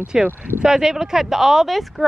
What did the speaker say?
Too. So I was able to cut all this